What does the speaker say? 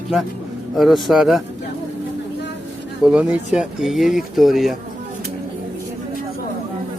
Розсада, полуниця і є Вікторія.